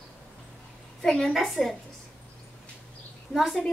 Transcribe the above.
Fernanda Santos. Nossa.